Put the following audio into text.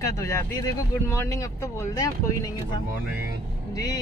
दिक्कत हो जाती है। देखो गुड मॉर्निंग अब तो बोल दें, अब कोई नहीं है। गुड मॉर्निंग जी।